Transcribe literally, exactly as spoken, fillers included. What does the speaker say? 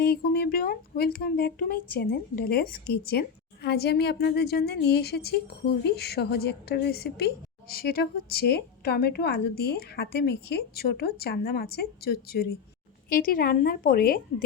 আলাইকুম everyone, welcome back to my channel Dalia's Kitchen. আজ আমি আপনাদের জন্য নিয়ে এসেছি খুবই সহজ একটা রেসিপি, সেটা হচ্ছে টমেটো আলু দিয়ে হাতে মেখে ছোট চান্দা মাছের চচ্চড়ি। এটি রান্নার পরে।